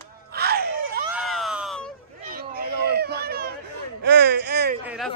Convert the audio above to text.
Hey, that's.